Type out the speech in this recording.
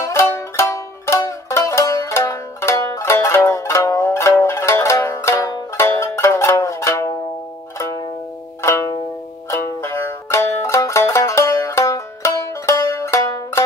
(no speech)